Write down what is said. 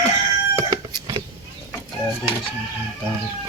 Kado sa tao.